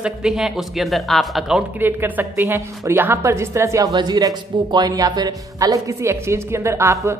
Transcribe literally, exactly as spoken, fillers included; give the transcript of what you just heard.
सकते हैं, उसके अंदर आप अकाउंट क्रिएट कर सकते हैं। और यहाँ पर जिस तरह से आप वजीर एक्स, कॉइन या फिर अलग किसी एक्सचेंज के अंदर आप।